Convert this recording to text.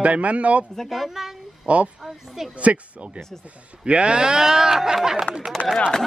Diamond of? Diamond of six. Six, okay. This is the card. Yeah.